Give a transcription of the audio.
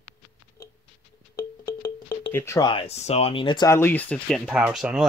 It tries. So, I mean, it's at least it's getting power, so I know